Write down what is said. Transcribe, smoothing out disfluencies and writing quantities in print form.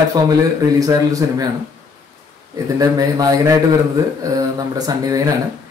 പ്ലാറ്റ്ഫോമിൽ റിലീസായിട്ടുള്ള സിനിമയാണ്. ഇതിന്റെ നായകനായിട്ട് വരുന്നത് നമ്മുടെ സണ്ണി വെയിനാണ്.